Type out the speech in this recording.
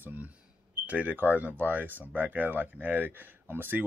Some JJ Cards and Advice. I'm back at it like an addict. I'm gonna see.